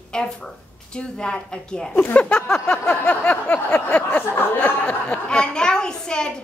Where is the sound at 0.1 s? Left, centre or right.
Centre.